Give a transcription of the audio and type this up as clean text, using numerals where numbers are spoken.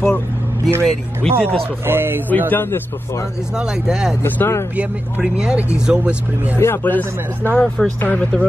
Be ready. We did this before. Hey, We've done this before. It's not like that. It's not. Premiere is always premiere. Yeah, but it's not our first time at the